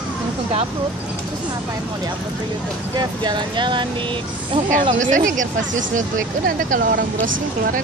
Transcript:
Langsung ke upload. Terus ngapain mau diupload ke YouTube? Jeff jalan-jalan di Ya, tulis aja Gervasius Ludwig. Udah, nanti kalau orang browsing keluarnya.